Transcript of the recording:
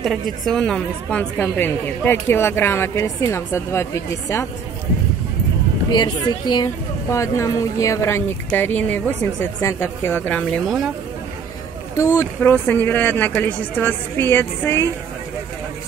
Традиционном испанском рынке. 5 килограмм апельсинов за 2,50. Персики по 1 евро, нектарины 80 центов килограмм лимонов. Тут просто невероятное количество специй.